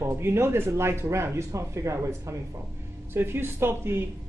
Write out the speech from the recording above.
Bulb, you know there's a light around, you just can't figure out where it's coming from. So if you stop the